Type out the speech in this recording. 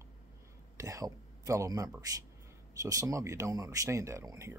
to help fellow members. So some of you don't understand that on here.